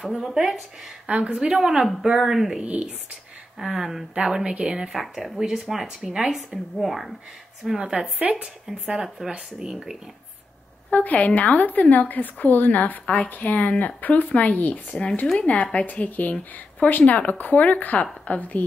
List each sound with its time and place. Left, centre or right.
0.0 s a woman's voice: centre
1.0 s a woman's voice: right
2.6 s speech: right
3.5 s a woman's voice: centre
4.9 s a woman's voice: centre
7.6 s speech: right
8.9 s a woman's voice: centre
10.9 s a woman's voice: left